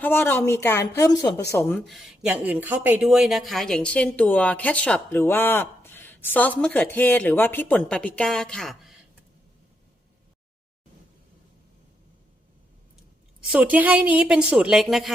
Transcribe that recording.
เพราะว่าเรามีการเพิ่มส่วนผสมอย่างอื่นเข้าไปด้วยนะคะ อย่างเช่นตัว ketchup หรือว่า ซอสมะเขือเทศ หรือว่าพริกป่นปาปริก้าค่ะ สูตรที่ให้นี้เป็นสูตรเล็กนะคะ